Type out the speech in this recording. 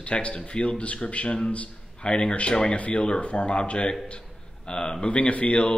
Text and field descriptions, hiding or showing a field or a form object, moving a field.